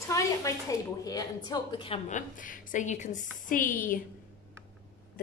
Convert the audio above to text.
Tidy up my table here and tilt the camera so you can see the